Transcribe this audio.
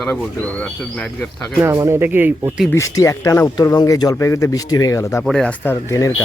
তারা বলতে পারবে, রাস্তার নাইট গার্ড থাকে। না মানে এটা কি এই অতি বৃষ্টি একটানা উত্তরবঙ্গে জলপাইগুড়িতে বৃষ্টি হয়ে গেল, তারপরে রাস্তার ড্রেনের।